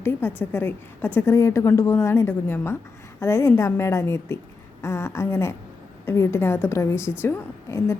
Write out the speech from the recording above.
പച്ചക്കറിയായിട്ട് കൊണ്ടുപോകുന്നതാണ് എന്റെ കുഞ്ഞമ്മ, അതായത് എന്റെ അമ്മയുടെ അനിയത്തി. അങ്ങനെ വീട്ടിനകത്ത് പ്രവേശിച്ചു. എന്നിട്ട്.